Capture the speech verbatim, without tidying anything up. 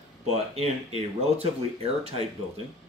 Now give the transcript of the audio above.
But in a relatively airtight building.